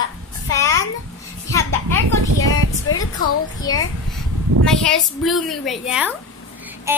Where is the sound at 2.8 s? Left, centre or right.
Left.